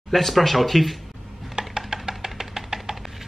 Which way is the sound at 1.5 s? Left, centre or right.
Right.